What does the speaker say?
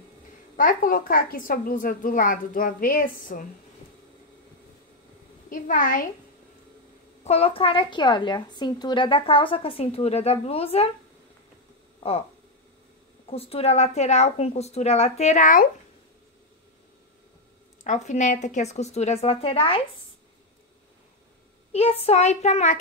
Vai colocar aqui sua blusa do lado do avesso e vai colocar aqui, olha, cintura da calça com a cintura da blusa, ó, costura lateral com costura lateral, alfineta aqui as costuras laterais, e é só ir pra máquina.